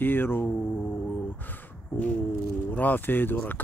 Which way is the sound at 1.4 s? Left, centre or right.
Left.